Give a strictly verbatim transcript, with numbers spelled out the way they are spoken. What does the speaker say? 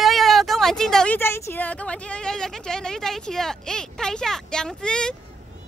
有有有，跟婉静的遇在一起了，跟婉静的遇在一起了，跟九燕的遇在一起了。诶，拍一下，两只。